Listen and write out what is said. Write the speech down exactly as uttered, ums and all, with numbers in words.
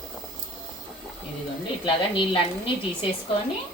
ఇదిగోండి, ఇట్లాగా నీళ్ళన్నీ తీసేసుకొని.